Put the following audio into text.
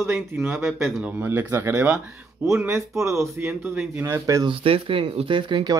29 pesos, no, le exageré, va. Un mes por 229 pesos. ¿Ustedes creen que